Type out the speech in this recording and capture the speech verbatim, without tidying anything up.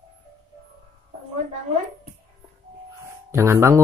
Bangun, bangun. Jangan bangun.